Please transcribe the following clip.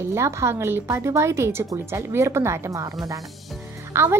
എല്ലാ ഭാഗങ്ങളിലും പതിവായി തേച്ച് കുളിച്ചാൽ വിയർപ്പ് നാറ്റം മാറുന്നതാണ്. അവൽ.